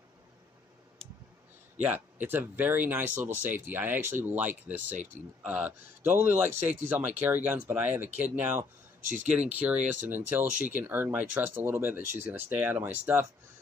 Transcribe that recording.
Yeah, it's a very nice little safety. I actually like this safety. Don't only like safeties on my carry guns, but I have a kid now. She's getting curious, and until she can earn my trust a little bit that she's going to stay out of my stuff,